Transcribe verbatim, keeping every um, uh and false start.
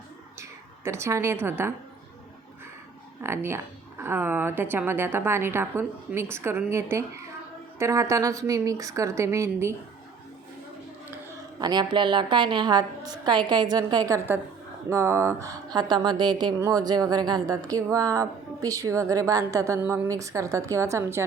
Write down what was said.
तर छान येत होता. आणि त्याच्यामध्ये आता पाणी टाकून मिक्स करून घेते. तर हातानंच मी मिक्स करते मेहंदी. आणि आपल्याला काय नाही, हात काय काय जण काय करतात, हातामध्ये ते मोजे वगैरे घालतात किंवा पिशवी वगैरे बांधतात आणि मग मिक्स करतात किंवा चमचा.